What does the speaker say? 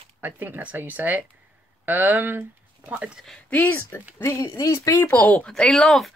I think that's how you say it. What, these people, they love